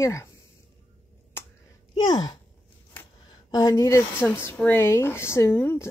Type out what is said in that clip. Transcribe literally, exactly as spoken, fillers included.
Here. Yeah. I needed some spray soon.